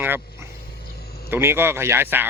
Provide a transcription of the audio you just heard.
ครับ ตรงนี้ก็ขยายสระ